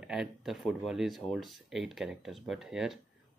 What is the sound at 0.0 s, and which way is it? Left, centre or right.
Speech, centre.